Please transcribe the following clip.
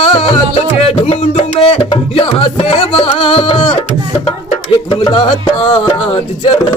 तुझे ढूंढूं मैं यहाँ से वहाँ, एक मुलाकात जरूर।